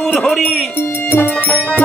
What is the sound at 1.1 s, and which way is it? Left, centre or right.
Music, left.